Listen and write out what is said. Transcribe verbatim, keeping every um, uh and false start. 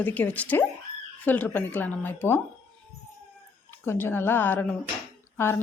கொதிக்க வச்சுட்டு ஃபில்ட்ரு பண்ணிக்கலாம். நம்ம இப்போது கொஞ்சம் நல்லா ஆறணும். ஆறணும்.